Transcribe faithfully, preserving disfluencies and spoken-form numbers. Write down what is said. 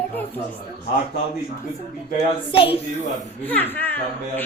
Kartal değil, bir, bir beyaz Safe. şeyi vardı. Gri, tam beyaz.